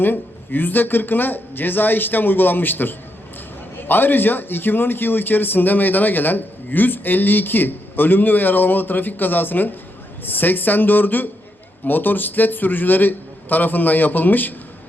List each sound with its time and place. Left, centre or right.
0.0 s speech: left